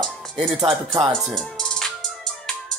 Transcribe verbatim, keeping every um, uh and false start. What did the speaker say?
Any type of content.